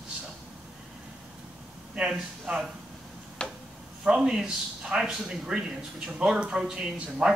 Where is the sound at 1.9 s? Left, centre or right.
Centre.